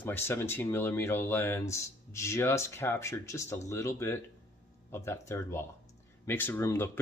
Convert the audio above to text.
My 17 millimeter lens just captured just a little bit of that third wall. Makes the room look